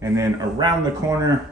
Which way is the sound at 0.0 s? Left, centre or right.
Centre.